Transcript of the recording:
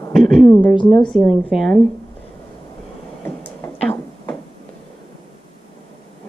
There's no ceiling fan. Ow.